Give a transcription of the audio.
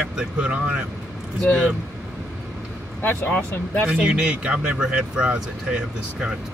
They put on it is good. That's awesome. That's and unique. I've never had fries that have this kind of